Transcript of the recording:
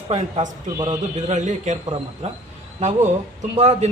Point hospital ಬರೋದು ಬಿದರಹಳ್ಳಿ, ಕೇರ್ಪುರಂ ಹತ್ರ. ನಾವು ತುಂಬ ದಿನ.